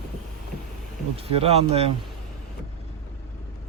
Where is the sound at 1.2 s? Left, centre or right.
Centre.